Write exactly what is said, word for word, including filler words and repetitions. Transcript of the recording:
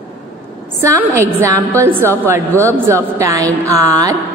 Some examples of adverbs of time are.